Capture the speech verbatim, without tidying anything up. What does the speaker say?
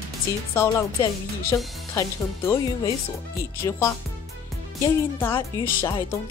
集骚浪贱于一身，堪称德云猥琐一枝花。燕云达与史爱东。